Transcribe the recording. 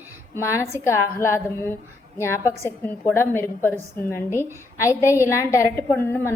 మానసిక ఆహ్లాదము, జ్ఞాపక శక్తిని కూడా మెరుగుపరుస్తుందండి. అయితే ఇలాంటి అరటిపండును మనం